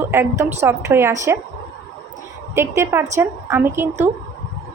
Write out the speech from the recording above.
একদম সফট হয়ে আসে। দেখতে পাচ্ছেন আমি কিন্তু।